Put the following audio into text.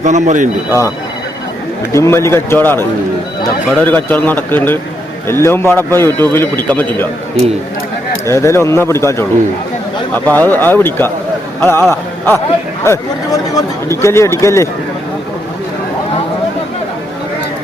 വർത്തമാനം പറയുന്നുണ്ട്. ആ, ഇടിമല്ലി കച്ചവടമാണ്. ഇവിടെ ഒരു കച്ചവടം നടക്കുന്നുണ്ട്. എല്ലാം പാടെ ഇപ്പൊ യൂട്യൂബിൽ പിടിക്കാൻ പറ്റില്ല. ഏതായാലും ഒന്നാ പിടിക്കാൻ പറ്റുള്ളൂ. അപ്പൊ അത് പിടിക്കാം. അതാ അതാ ആ ഇടിക്കല്ലേ ഇടിക്കല്ലേ.